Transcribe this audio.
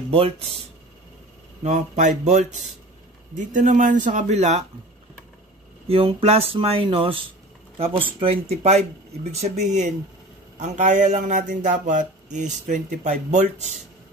Volts, no? 5 volts. Dito naman sa kabila, yung plus minus, tapos 25. Ibig sabihin, ang kaya lang natin dapat is 25 volts.